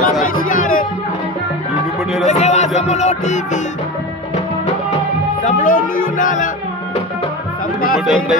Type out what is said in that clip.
Lay siyaare. Double Moteur a Bëggee waa Zambro TV. Zambro, nuyu naa la. Double Moteur.